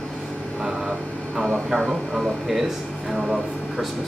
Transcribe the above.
I love caramel, I love pears, and I love Christmas.